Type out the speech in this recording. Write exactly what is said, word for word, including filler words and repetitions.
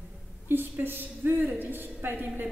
Ich beschwöre dich bei dem